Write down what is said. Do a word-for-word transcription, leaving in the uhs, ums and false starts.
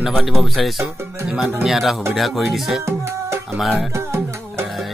ধন্যবাদ দিব বিচাৰিছোঁ, ইমান ধুনীয়া এটা সুবিধা কৰি দিছে আমাৰ।